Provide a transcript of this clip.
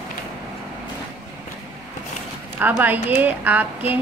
अब आइए आपके।